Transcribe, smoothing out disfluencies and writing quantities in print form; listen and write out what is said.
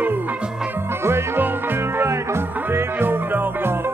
Where you won't do right, save your doggone.